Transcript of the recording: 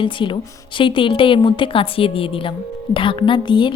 ছিল, সেই তেলটাই এর মধ্যে কাঁচিয়ে দিয়ে দিলাম। ঢাকনা দিয়ে।